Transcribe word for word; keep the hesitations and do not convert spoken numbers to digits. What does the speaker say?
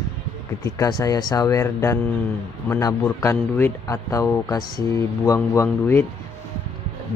Ketika saya sawer dan menaburkan duit atau kasih buang-buang duit.